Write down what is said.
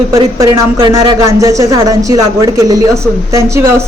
विपरीत परिणाम करणाऱ्या गांजाच्या झाडांची लागवड केलेली असून त्यांची.